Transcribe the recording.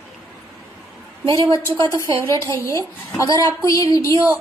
मेरे बच्चों का तो फेवरेट है ये। अगर आपको ये वीडियो